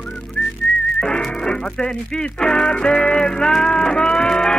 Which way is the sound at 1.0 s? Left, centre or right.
Centre.